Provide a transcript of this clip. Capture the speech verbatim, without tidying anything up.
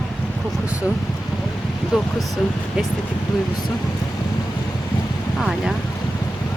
Kokusu, dokusu, estetik duygusu hala.